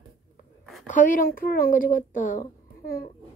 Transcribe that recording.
가위랑 풀을 안 가지고 왔다.